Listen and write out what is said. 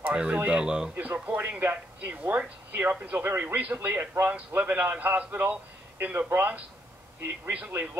Our Bello is reporting that he worked here up until very recently at Bronx Lebanon Hospital in the Bronx. He recently